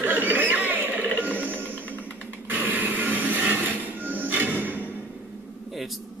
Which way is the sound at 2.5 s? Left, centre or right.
Right.